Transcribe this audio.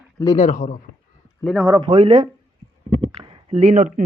লিনের হরফ। লিনের হরফ হইলে লিন।